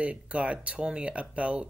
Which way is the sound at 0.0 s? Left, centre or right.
Right.